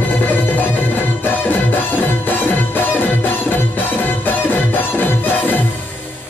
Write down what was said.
(no speech)